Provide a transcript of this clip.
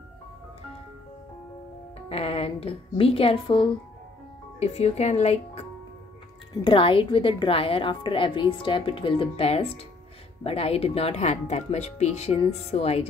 And be careful, if you can like dry it with a dryer after every step, it will the best, but I did not have that much patience, so I